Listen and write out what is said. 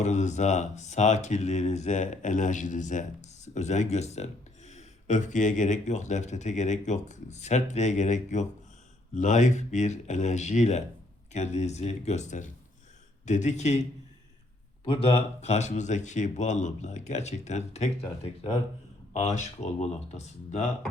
Tavrınıza, sakinliğinize, enerjinize özen gösterin. Öfkeye gerek yok, nefrete gerek yok, sertliğe gerek yok. Naif bir enerjiyle kendinizi gösterin. Dedi ki burada karşımızdaki bu anlamda gerçekten tekrar tekrar aşık olma noktasında.